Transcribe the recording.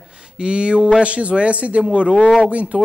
E o XOS demorou algo em torno